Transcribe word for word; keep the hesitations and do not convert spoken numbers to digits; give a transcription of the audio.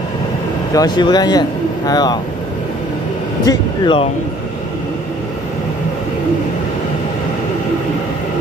前往西部干线，开往基隆。